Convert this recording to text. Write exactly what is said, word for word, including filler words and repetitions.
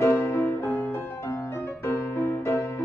(no speech)